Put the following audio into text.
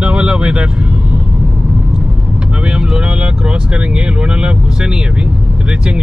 Lonavala weather, अभी हम Lonavala cross करेंगे। लोनावाला घुसे नहीं अभी, रीचिंग।